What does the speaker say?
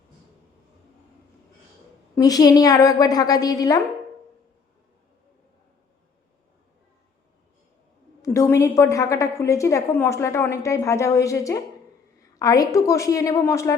মিশিয়ে নিয়ে আরও একবার ঢাকা দিয়ে দিলাম। 2 মিনিট পর ঢাকাটা খুলেছি, দেখো মশলাটা অনেকটাই ভাজা হয়ে এসেছে। আর একটু কষিয়ে নেব মশলা।